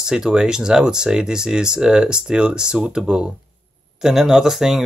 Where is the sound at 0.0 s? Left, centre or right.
Centre.